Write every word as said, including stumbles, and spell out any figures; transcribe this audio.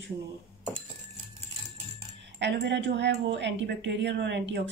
नहीं। एलोवेरा जो है वो एंटीबैक्टीरियल और एंटी।